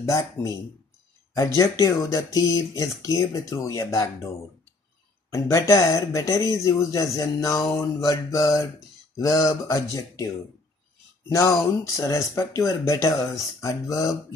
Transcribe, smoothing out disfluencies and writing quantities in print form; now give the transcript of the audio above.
Back mean. Adjective, the thief escaped through a back door. And better, better is used as a noun, adverb, verb, adjective. Nouns, respect your betters. Adverb,